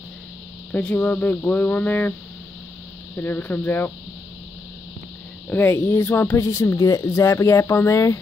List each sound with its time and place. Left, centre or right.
0.7 s speech: centre
3.2 s speech: centre
5.5 s speech: centre